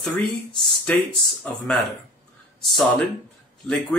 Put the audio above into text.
Three states of matter: solid, liquid,